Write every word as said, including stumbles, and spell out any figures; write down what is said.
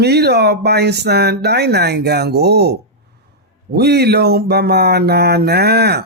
မည်းတော်ပိုင်စံတိုင်းနိုင်ငံကိုဝိလုံပမာဏနံ။